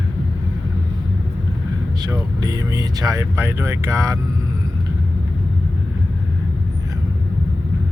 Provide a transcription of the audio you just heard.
โชคดีมีชัยไปด้วยกัน